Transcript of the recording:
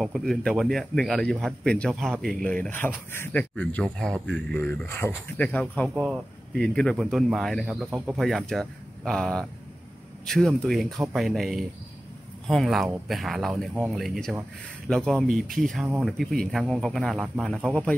ของคนอื่น แต่วันนี้หนึ่งอารยพัฒน์เป็นเจ้าภาพเองเลยนะครับ เป็นเจ้าภาพเองเลยนะครับ นะครับเขาก็ปีนขึ้นไปบนต้นไม้นะครับ แล้วเขาก็พยายามจะ เชื่อมตัวเองเข้าไปใน ห้องเราไปหาเราในห้องอะไรอย่างเงี้ยใช่ไหมแล้วก็มีพี่ข้างห้องเนี่ยพี่ผู้หญิงข้างห้องเขาก็น่ารักมากนะเขาก็พย